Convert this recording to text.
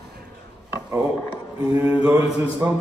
Ja, idag är det tisdag.